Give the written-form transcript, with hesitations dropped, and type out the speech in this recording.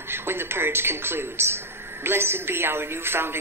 When the purge concludes. Blessed be our new founding.